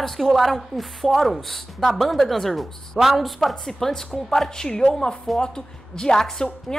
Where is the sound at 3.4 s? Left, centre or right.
Centre.